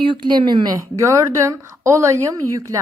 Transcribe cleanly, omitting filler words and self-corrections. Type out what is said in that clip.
Yüklemimi gördüm. Olayım yüklem.